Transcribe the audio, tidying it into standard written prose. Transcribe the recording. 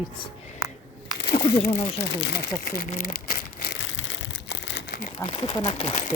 Ну, куди ж вона вже годна, ця цибуля? А скільки вона коштує?